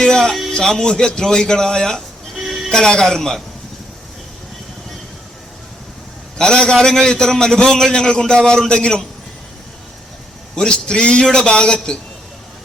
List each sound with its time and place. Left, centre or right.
0.0 s music: centre
0.6 s a man's voice: centre
6.3 s a man's voice: centre
10.5 s a man's voice: left